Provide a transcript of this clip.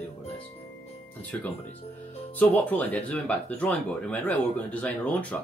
Over this, the two companies. So what Proline did is they went back to the drawing board and went, right, well, we're going to design our own truck.